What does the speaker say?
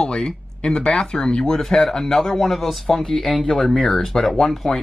In the bathroom, you would have had another one of those funky angular mirrors, but at one point